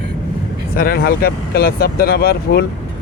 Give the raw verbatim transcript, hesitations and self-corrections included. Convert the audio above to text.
সারেন, হালকা ক্লাচ চাপ দেন আবার ফুল।